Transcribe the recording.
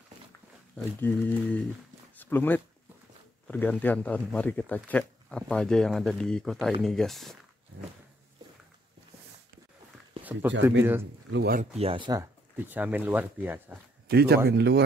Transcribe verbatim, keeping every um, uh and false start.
Lagi sepuluh menit pergantian tahun. Mari kita cek apa aja yang ada di kota ini, guys. Seperti biasa, luar biasa, dijamin luar biasa. Dijamin luar.